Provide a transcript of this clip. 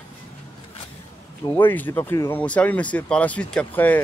Donc oui, je l'ai pas pris vraiment au sérieux, mais c'est par la suite qu'après,